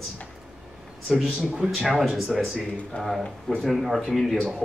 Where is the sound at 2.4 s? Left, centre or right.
Centre.